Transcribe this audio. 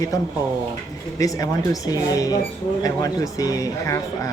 ที่ต้นโพ This I want to see have.